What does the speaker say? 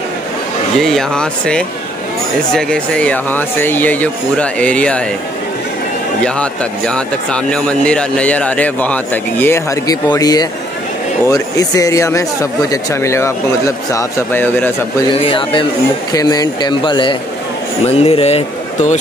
ये यहाँ से, इस जगह से यहाँ से ये जो पूरा एरिया है यहाँ तक, जहाँ तक सामने वो मंदिर नज़र आ रहे हैं वहाँ तक, ये हर की पौड़ी है। और इस एरिया में सब कुछ अच्छा मिलेगा आपको, मतलब साफ़ सफाई वगैरह सब कुछ, क्योंकि यहाँ पे मुख्य मेन टेम्पल है, मंदिर है, तो।